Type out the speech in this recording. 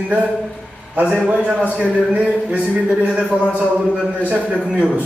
Azerbaycan askerlerini ve sivilleri hedef alan saldırılarını esefle kınıyoruz.